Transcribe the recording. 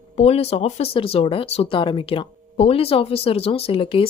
Police ஆஃபீஸர்ஸோட சுத்த ஆரம்பிக்கிறான். Police ஆஃபீஸர்ஸும் சில கேஸ்